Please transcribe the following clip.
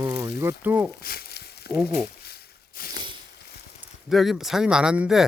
이것도 5구. 근데 여기 산이 많았는데.